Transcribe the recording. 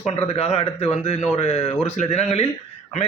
பண்ணுறதுக்காக அடுத்து வந்து இன்னும் ஒரு சில தினங்களில்.